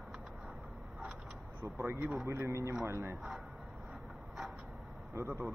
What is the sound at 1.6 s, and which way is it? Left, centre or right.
Speech, right.